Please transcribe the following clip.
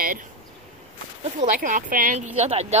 Let's go, Lycanroc fans. You got that.